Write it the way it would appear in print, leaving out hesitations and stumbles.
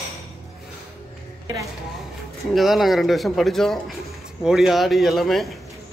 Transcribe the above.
இங்கே தான் நாங்கள் 2 வருஷம் படித்தோம். ஓடி ஆடி எல்லாமே.